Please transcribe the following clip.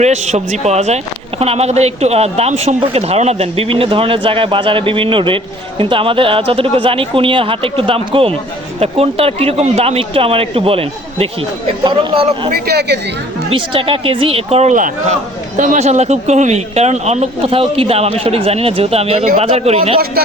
Fresh সবজি পাওয়া যায়। এখন আমাদের একটু দাম সম্পর্কে ধারণা দেন। বিভিন্ন ধরনের জায়গায় বাজারে বিভিন্ন রেট, কিন্তু আমাদের যতটুকু জানি কুনিয়ার হাটে একটু দাম কম। তা কোনটার কীরকম দাম একটু আমার একটু বলেন দেখি। করলা হলো 20 টাকা কেজি। 20 টাকা কেজি করলা, তো মাশাআল্লাহ খুব কমই, কারণ অন্য কোথাও কি দাম আমি সঠিক জানি না, যেহেতু আমি অত বাজার করি না। 10।